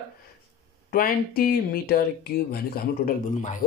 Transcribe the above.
20 meter cube भनेको हाम्रो total volume आयो।